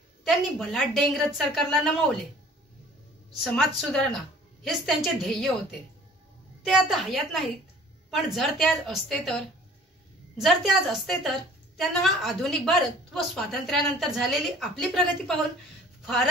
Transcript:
त्यांनी बलाढ्य इंग्रज सरकारला नमवले. समाज सुधारणा हेच त्यांचे ध्येय होते. ते आता हयात नाहीत, पण जर ते आज असते तर त्यांना हा आधुनिक भारत व स्वातंत्र्यानंतर झालेली आपली प्रगती पाहून फारच.